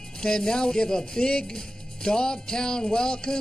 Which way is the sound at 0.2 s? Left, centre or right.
Left.